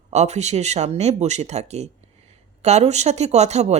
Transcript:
অফিসের সামনে বসে থাকে, কারোর সাথে কথা বলে।